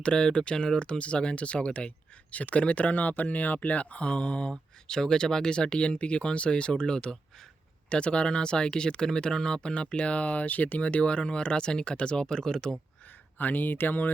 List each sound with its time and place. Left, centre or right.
0.0 s speech: left
4.9 s speech: centre
13.4 s speech: left